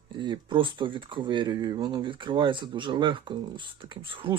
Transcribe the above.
І просто відковирюю. І воно відкривається дуже легко, з таким.